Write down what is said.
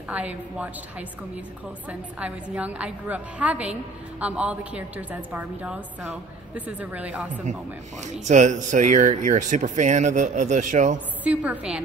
I've watched High School Musical since I was young. I grew up having all the characters as Barbie dolls, so this is a really awesome moment for me. So you're a super fan of the show? Super fan.